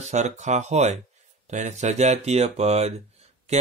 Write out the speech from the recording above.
સરખા હોય તો એને સજાતીય પદ.